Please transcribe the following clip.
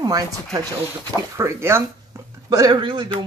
Mind to touch all the paper again, but I really don't.